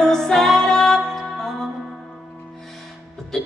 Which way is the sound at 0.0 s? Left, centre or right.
Centre.